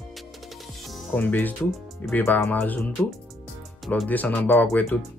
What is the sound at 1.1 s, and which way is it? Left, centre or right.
Speech, left.